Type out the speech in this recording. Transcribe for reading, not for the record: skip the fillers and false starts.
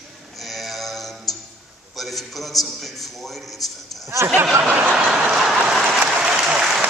But if you put on some Pink Floyd, it's fantastic.